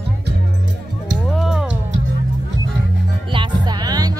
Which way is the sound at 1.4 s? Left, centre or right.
Centre.